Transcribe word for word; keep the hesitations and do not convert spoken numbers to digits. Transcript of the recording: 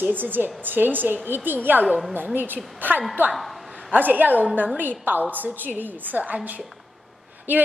邪之见，前贤一定要有能力去判断，而且要有能力保持距离以策安全。因为。